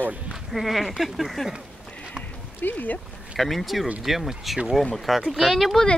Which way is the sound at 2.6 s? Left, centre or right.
Left.